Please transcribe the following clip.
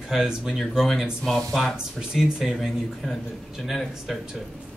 Because when you're growing in small plots for seed saving, you kind of, the genetics start to